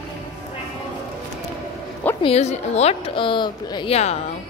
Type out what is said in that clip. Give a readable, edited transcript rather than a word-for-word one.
What music? What? Yeah.